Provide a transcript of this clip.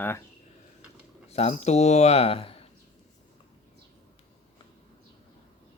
สามตัว